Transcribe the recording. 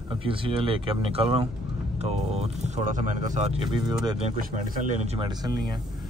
अब चीज़ें लेके अब निकल रहा हूँ, तो थोड़ा सा मैंने कहा साथ ये भी व्यू दे दें। कुछ मेडिसिन लेनी थी, मेडिसिन ली है।